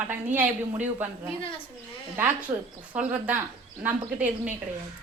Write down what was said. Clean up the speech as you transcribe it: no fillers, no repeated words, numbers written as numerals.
மாட்டாங்க. நீ ஏன் எப்படி முடிவு பண்ற? நீ தானே சொன்ன. டாக்டர் சொல்றது தான், நம்ம கிட்ட எதுவுமே கிடையாது.